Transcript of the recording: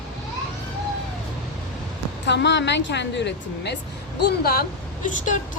Tamamen kendi üretimimiz. Bundan 3-4